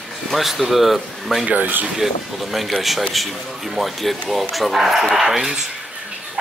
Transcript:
Most of the mangoes you get, or the mango shakes you might get while traveling the Philippines,